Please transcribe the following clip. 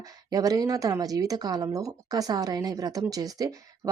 ఎవరైనా తమ జీవితకాలంలో ఒక్కసారైనా ఈ వ్రతం చేస్తే.